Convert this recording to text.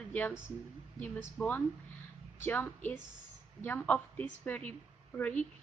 James Bond jump off this very bridge.